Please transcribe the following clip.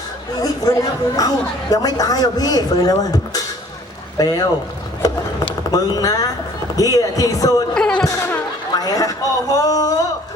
เฮ้ยฟื้นแล้วฟื้นแล้ว เอ้ายังไม่ตายเหรอพี่ ฟื้นแล้วว่ะ เบล มึงนะเฮียที่สุด ทำไมอะ โอ้โห